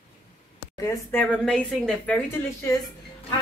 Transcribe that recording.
They're amazing, they're very delicious.